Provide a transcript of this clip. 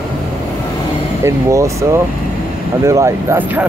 In Warsaw. And they're like, that's kind of